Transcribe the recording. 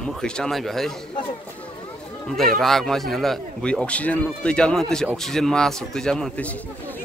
Mwkhwi chanai bahai. Omtai rak ma sinala bui oxygen twijak mang twi oxygen mask twijak mang twi.